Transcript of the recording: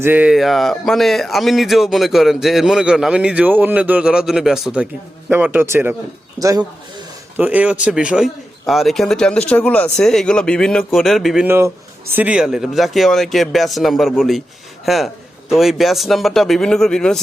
যে মানে আমি নিজেও মনে করেন আমি নিজেও অন্য দোষ ধরার জন্য ব্যস্ত থাকি, ব্যাপারটা হচ্ছে এরকম। যাই হোক, তো এই হচ্ছে বিষয়। আর এখানে ট্রানজিস্টারগুলো আছে, এগুলো বিভিন্ন কোডের বিভিন্ন সিরিয়ালের, যাকে অনেকে ব্যাচ নাম্বার বলি। হ্যাঁ, তো এই ব্যাচ নাম্বারটা বিভিন্ন করে বিভিন্ন।